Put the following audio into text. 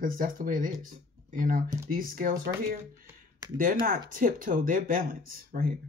Because that's the way it is. You know, these scales right here, they're not tiptoe, they're balanced right here.